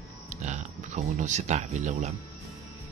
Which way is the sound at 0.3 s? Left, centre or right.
Right.